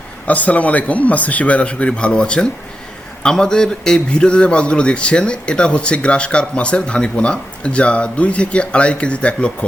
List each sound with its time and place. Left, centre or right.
0.3 s a man's voice: left